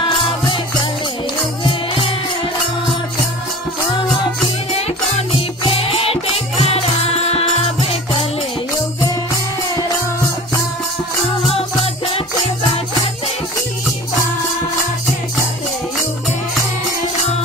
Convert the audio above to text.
कलयुग। फिर कोनी पेट खराब कलयुग। बखत बखत की बात कलयुग।